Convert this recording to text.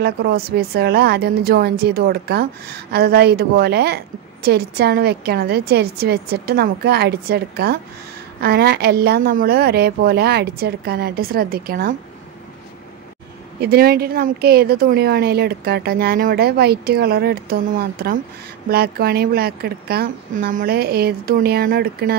Cross പീസുകൾ ആദ്യം ഒന്ന് ജോയിൻ ചെയ്ത് കൊടുക്കാം. അതായത് ഇതുപോലെ ചെരിച്ചാണ് വെക്കണത്. ചെരിച്ച് വെച്ചിട്ട് നമുക്ക് അടിച്ചെടുക്കാം. അങ്ങനെ എല്ലാം നമ്മൾ ഒരേപോലെ അടിച്ചെടുക്കാനായിട്ട് ശ്രദ്ധിക്കണം. ഇതിന് വേണ്ടിയിട്ട് നമുക്ക് ഏത് തുണി വേണേലും എടുക്കാം കേട്ടോ. ഞാനിവിടെ വൈറ്റ് കളർ എടുത്തെന്ന് മാത്രം. ബ്ലാക്ക് വേണമെങ്കിൽ ബ്ലാക്ക് എടുക്കാം. നമ്മൾ ഏത് തുണിയാണോ എടുക്കണത്.